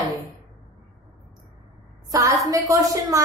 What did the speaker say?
साथ में क्वेश्चन।